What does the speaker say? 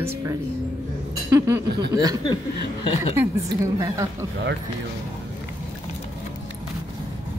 Freddy. Zoom out. Garfield.